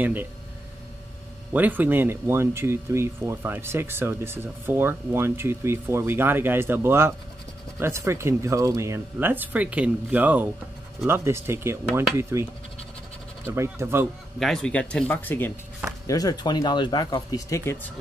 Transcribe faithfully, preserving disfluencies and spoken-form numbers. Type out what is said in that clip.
Land it. What if we land it? One, two, three, four, five, six. So this is a four. One, two, three, four. We got it, guys. Double up. Let's freaking go, man. Let's freaking go. Love this ticket. One, two, three. The right to vote. Guys, we got ten bucks again. There's our twenty dollars back off these tickets.